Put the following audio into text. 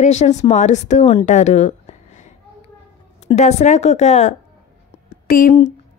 Decorations మారుస్తూ ఉంటారు. దసరాకు ఒక థీమ్.